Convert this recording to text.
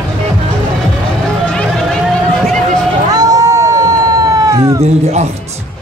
Die wilde Acht.